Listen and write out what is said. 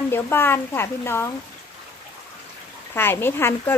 เดี๋ยวบานค่ะพี่น้อง ถ่ายไม่ทันก็